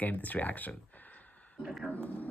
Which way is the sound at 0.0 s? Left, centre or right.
Left.